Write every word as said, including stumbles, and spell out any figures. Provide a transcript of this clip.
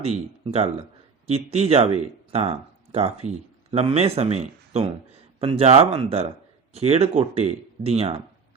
دی گل کیتی جاوے تاں کافی لمے سمیں توں پنجاب اندر کھیڈ کوٹے دیاں۔